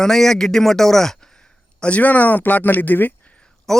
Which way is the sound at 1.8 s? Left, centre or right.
Left.